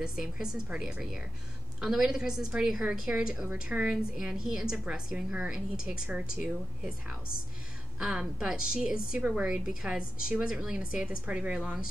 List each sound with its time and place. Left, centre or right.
0.0 s a woman's voice: centre
4.2 s a woman's voice: centre